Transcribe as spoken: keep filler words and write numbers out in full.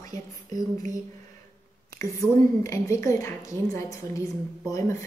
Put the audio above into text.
Jetzt irgendwie gesund entwickelt hat, jenseits von diesem Bäume.